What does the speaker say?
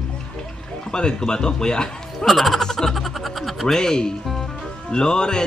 Kapatid ko ba to, Kuya? Lacson. Ray. Loren.